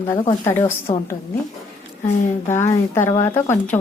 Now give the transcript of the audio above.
కదా, కొంచెం తడి వస్తూ ఉంటుంది. దాని తర్వాత కొంచెం.